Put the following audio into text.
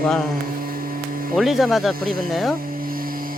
와, 올리자마자 불이 붙네요.